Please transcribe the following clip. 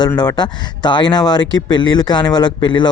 ఉండవట. తాగిన వారికి పెళ్ళిళ్ళు కాని వాళ్ళకి పెళ్ళిళ్ళు.